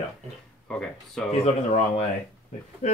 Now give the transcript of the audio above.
Okay, so... He's looking the wrong way.